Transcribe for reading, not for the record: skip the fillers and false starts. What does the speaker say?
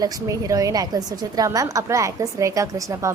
Lakshmi heroine actress Suchitra ma'am, அப்புறம் actress Rekha Krishnappa.